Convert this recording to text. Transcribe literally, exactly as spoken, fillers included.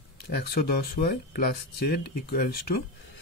একশো দশ Y plus Z equals to.